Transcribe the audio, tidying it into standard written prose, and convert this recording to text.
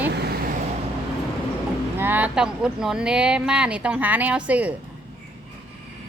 ต้องอุดหนุนเด้มานี่ต้องหาแนวซื้อ